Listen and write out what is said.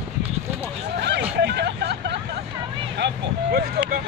Hapo. Huwezi toka.